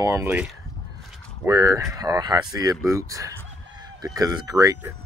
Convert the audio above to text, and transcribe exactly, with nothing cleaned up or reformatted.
Normally wear our HISEA boots because it's great.